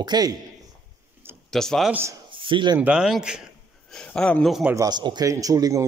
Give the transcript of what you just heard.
Okay, das war's. Vielen Dank. Ah, nochmal was. Okay, Entschuldigung.